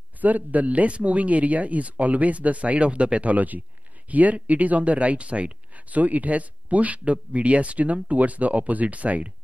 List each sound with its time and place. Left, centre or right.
0.2 s speech: right